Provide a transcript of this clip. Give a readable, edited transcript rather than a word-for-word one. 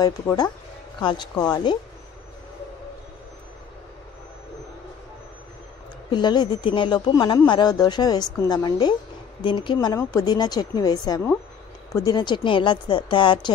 వైపు కూడా కాల్చుకోవాలి. పిల్లలు ఇది తినేలోపు మనం మరో దోశ వేసుకుందామండి. దీనికి మనము పుదీనా చట్నీ వేసాము. పుదీనా చట్నీ ఎలా తయారు